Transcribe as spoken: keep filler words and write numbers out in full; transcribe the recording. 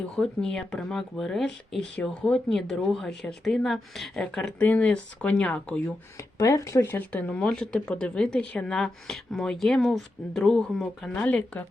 Сьогодні я Примак Борис, і сьогодні друга частина е, картини з конякою. Першу частину можете подивитися на моєму другому каналі.